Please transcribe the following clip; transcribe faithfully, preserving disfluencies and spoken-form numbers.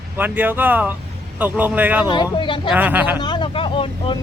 วันเดียวก็ตกลงเลยครับผม คุยกันแค่วันเดียวเนาะแล้วก็โอนโอน